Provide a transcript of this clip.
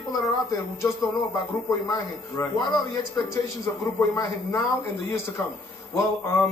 People that are out there who just don't know about Grupo Imagen, Right. What are the expectations of Grupo Imagen now and the years to come? Well,